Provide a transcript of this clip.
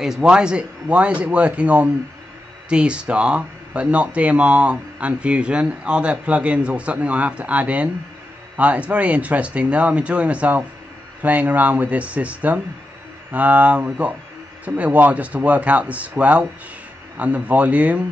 Is why is it working on DStar but not DMR and Fusion? Are there plugins or something I have to add in? It's very interesting though. I'm enjoying myself playing around with this system. We've got took me a while just to work out the squelch and the volume.